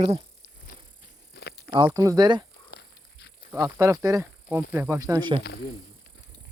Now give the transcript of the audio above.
Şurada. Altımız dere. Alt taraf dere. Komple baştan aşağı. Biliyorum.